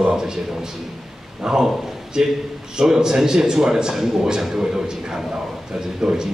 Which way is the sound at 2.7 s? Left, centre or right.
Centre.